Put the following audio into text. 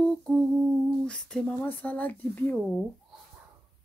Coucou, c'était Maman Salade Bio.